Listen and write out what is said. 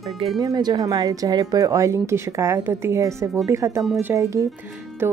और गर्मियों में जो हमारे चेहरे पर ऑयलिंग की शिकायत होती है इससे वो भी ख़त्म हो जाएगी। तो।